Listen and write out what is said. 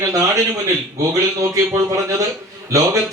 നാടിനു മുന്നിൽ ഗൂഗിളിൽ നോക്കിയപ്പോൾ പറഞ്ഞത് ലോകത്ത്.